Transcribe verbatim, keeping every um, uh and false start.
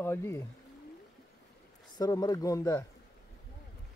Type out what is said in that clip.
عالی. سر مر گنده.